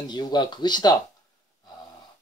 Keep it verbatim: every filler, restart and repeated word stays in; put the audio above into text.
이유가 그것이다. 아,